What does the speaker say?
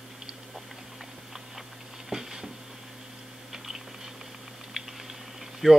Ja,